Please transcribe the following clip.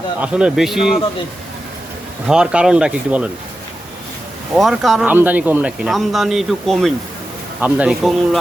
আসলে বেশি হওয়ার কারণটা কি একটু বলেন? হওয়ার কারণ আমদানি কম নাকি? আমদানি একটু কমই। আমদানি কম।